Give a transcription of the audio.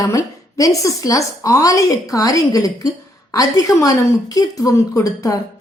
வென்செஸ்லாஸ் ஆலய காரியங்களுக்கு அதிகமான முக்கியத்துவம் கொடுத்தார்.